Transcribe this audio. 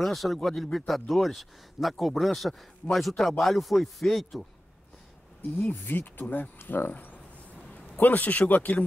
Negócio de Libertadores, na cobrança, mas o trabalho foi feito e invicto, né? É. Quando você chegou aqui,